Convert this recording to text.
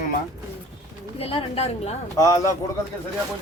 இதெல்லாம் ரெண்டாருங்களா? எல்லாம் கொடுக்கறதுக்கு சரியா போச்சு.